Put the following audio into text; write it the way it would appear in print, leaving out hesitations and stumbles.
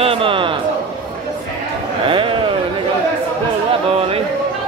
Ama. É, o negócio colou a bola, hein?